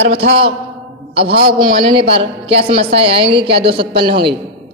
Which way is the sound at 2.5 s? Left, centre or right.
Right.